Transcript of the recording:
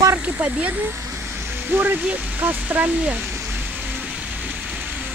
Парке Победы в городе Костроме.